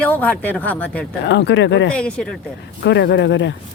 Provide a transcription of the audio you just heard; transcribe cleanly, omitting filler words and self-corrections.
오고 할 때는 가면 될 때는. 어, 그래, 그래. 떼기 싫을 때는. 그래, 그래, 그래.